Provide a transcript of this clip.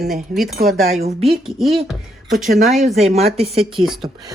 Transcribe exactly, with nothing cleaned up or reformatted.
Відкладаю в бік і починаю займатися тістом.